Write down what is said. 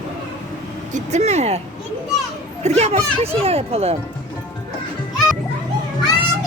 Gitti mi? Gitti. Hadi gel başka şeyler yapalım.